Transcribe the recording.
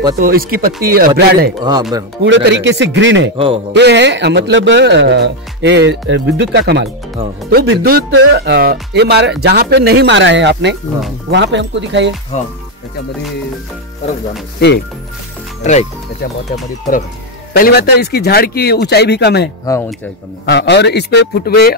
तो इसकी पत्ती ब्राड है, हाँ, पूरे तरीके से ग्रीन है। हो. ये है मतलब ये विद्युत का कमाल। तो विद्युत ये मार जहाँ पे नहीं मारा है आपने, वहां पे हमको दिखाइए। हा, त्याच्यामध्ये फरक जाणवतो. ये राइट. त्याच्यामध्ये फरक आहे. पहली बात तो इसकी झाड़ की ऊंचाई भी कम है। हाँ, ऊंचाई कमी आहे. हाँ, और इस पे फुटवे।